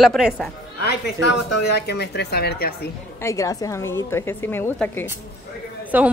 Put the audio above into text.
La presa. Ay, pesado todavía que me estresa verte así. Ay, gracias, amiguito. Es que sí me gusta que sos un